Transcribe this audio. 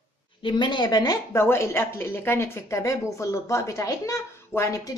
لمنا يا بنات بواقي الأكل اللي كانت في الكباب وفي الاطباق بتاعتنا، وهنبتدي.